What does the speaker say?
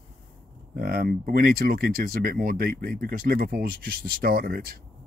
But we need to look into this a bit more deeply because Liverpool's just the start of it.